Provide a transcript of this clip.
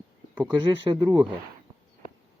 Покажи ще друге.